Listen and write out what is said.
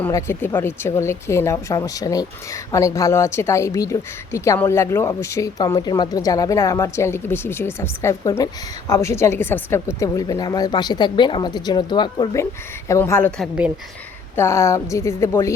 তোমরা খেতে পারো, ইচ্ছে করলে খেয়ে নাও, সমস্যা নেই, অনেক ভালো আছে। তাই এই ভিডিওটি কেমন লাগলো অবশ্যই কমেন্টের মাধ্যমে জানাবেন। আর আমার চ্যানেলটিকে বেশি বেশি করে সাবস্ক্রাইব করবেন, অবশ্যই চ্যানেলটিকে সাবস্ক্রাইব করতে ভুলবেন না। আমাদের পাশে থাকবেন, আমাদের জন্য দোয়া করবেন এবং ভালো থাকবেন। তা যেতে যেতে বলি।